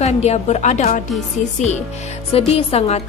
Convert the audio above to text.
Dia berada di sisi. Sedih sangat.